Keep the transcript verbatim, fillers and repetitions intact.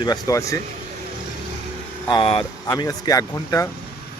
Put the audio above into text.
ব্যস্ত আছে। আর আমি আজকে এক ঘন্টা।